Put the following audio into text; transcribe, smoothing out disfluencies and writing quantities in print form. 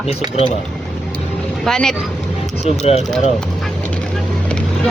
Ni sobra ba? Panet. Sobra, araw.